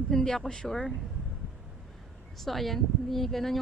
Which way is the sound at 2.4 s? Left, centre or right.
Centre.